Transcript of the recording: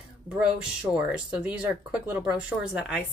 Brochures. So these are quick little brochures that I